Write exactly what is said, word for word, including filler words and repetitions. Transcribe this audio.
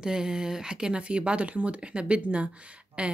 حكينا في بعض الحموض إحنا بدنا.